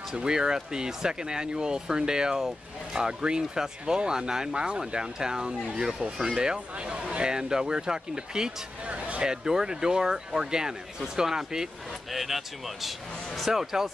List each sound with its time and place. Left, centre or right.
0.1 s speech: right
6.9 s a man's voice: right
7.3 s speech: right
8.8 s a sound: right
9.2 s speech: right
12.1 s speech: centre